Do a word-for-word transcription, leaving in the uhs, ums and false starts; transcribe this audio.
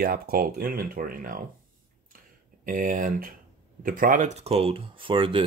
App called InventoryNow, and the product code for this.